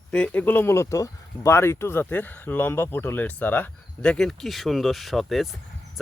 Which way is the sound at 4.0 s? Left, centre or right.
Centre.